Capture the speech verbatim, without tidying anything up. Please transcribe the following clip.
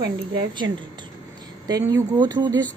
Van de Graaff generator. Then you go through this.